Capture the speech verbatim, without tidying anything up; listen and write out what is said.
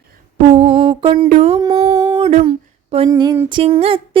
പൂക്കൊണ്ടു മൂടും പൊന്നിൻ ചിങ്ങത്തിൽ.